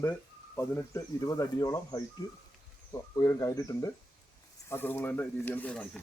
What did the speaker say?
18, 20 അടിയോളം ഹൈറ്റ് ഉയരം കയറിയിട്ടുണ്ട്. ആ കുരുമുളകിന്റെ രീതിയാണ് കാണിച്ചത്.